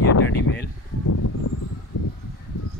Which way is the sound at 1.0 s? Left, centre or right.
Left.